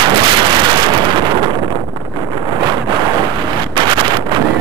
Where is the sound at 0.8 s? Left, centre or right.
Right.